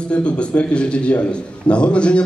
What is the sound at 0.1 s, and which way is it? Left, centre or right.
A man's voice, left.